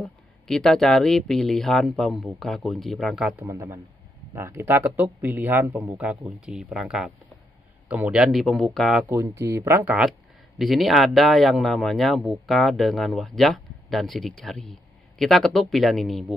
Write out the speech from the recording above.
Kita cari pilihan pembuka kunci perangkat, teman-teman. Nah, kita ketuk pilihan pembuka kunci perangkat. Kemudian di pembuka kunci perangkat, di sini ada yang namanya buka dengan wajah dan sidik jari. Kita ketuk pilihan ini,